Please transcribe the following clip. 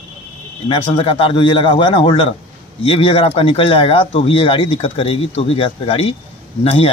Map sensor का तार जो ये लगा हुआ है ना होल्डर, ये भी अगर आपका निकल जाएगा तो भी ये गाड़ी दिक्कत करेगी, तो भी गैस पे गाड़ी नहीं आएगी।